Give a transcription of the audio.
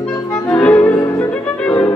(no speech)